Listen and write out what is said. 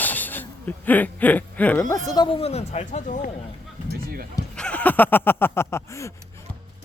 왼발 쓰다 보면은 잘 찾아. 외질 같아.